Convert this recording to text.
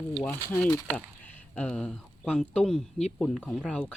วัวให้กับ กวางตุ้งญี่ปุ่นของเรา